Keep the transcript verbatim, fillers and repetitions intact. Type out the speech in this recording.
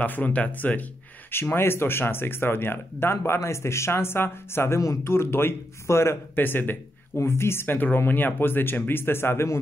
La fruntea țării. Și mai este o șansă extraordinară. Dan Barna este șansa să avem un tur doi fără P S D. Un vis pentru România post-decembristă să avem un